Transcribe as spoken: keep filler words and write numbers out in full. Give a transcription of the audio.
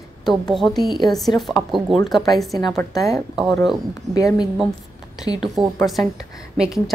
तो बहुत ही सिर्फ आपको गोल्ड का प्राइस देना पड़ता है और bare minimum three to four percent making.